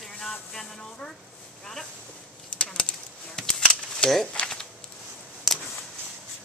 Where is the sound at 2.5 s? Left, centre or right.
Centre.